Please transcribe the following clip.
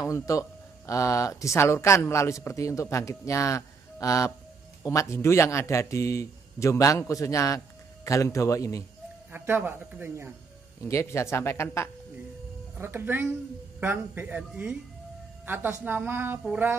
Untuk disalurkan melalui seperti untuk bangkitnya umat Hindu yang ada di Jombang, khususnya Galengdowo ini. Ada Pak rekeningnya. Inggih, bisa disampaikan Pak. Rekening Bank BNI atas nama Pura